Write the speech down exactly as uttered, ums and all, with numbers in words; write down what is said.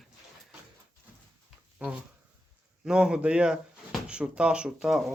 О. Ногу дає, шута, шута, о.